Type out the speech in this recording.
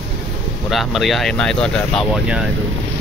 Murah meriah enak, itu ada tawonnya itu.